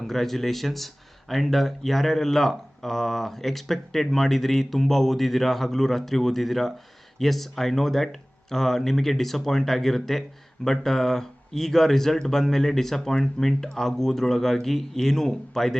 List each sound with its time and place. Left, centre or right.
0.0 s speech: centre